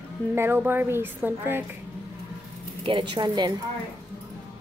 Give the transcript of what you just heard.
Metal Barbie Slim Thick. Get it trending. All right.